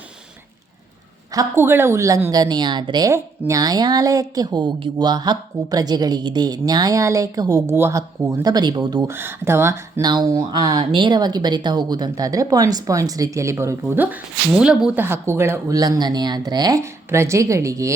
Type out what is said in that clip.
ಹಕ್ಕುಗಳ ಉಲ್ಲಂಘನೆ ಆದರೆ ನ್ಯಾಯಾಲಯಕ್ಕೆ ಹೋಗುವ ಹಕ್ಕು ಪ್ರಜೆಗಳಿಗಿದೆ. ನ್ಯಾಯಾಲಯಕ್ಕೆ ಹೋಗುವ ಹಕ್ಕು ಅಂತ ಬರಿಬೋದು. ಅಥವಾ ನಾವು ನೇರವಾಗಿ ಬರಿತಾ ಹೋಗುವುದಂತಾದರೆ ಪಾಯಿಂಟ್ಸ್ ಪಾಯಿಂಟ್ಸ್ ರೀತಿಯಲ್ಲಿ ಬರೀಬೋದು. ಮೂಲಭೂತ ಹಕ್ಕುಗಳ ಉಲ್ಲಂಘನೆ ಆದರೆ ಪ್ರಜೆಗಳಿಗೆ.